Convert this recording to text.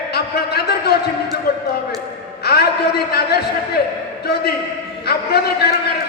আপনারা তাদেরকেও চিহ্নিত করতে হবে। আর যদি তাদের সাথে যদি আপনাদের কারো কারো।